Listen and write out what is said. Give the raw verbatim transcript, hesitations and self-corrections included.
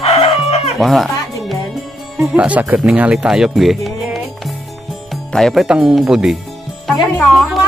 Wah, tak saged ningali tayub nggih. Tayube teng pundi? Teng mriko.